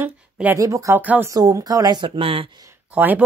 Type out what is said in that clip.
เวลาที่พวกเขาเข้าซูมเข้าไลฟ์สดมา ขอให้พวก